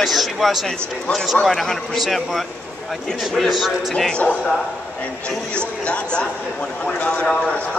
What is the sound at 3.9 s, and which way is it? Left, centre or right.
Speech, centre.